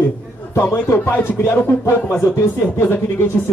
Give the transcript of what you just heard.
Tua mãe e teu pai te criaram com pouco, mas eu tenho certeza que ninguém te ensinou.